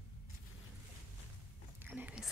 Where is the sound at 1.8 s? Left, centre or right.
Centre.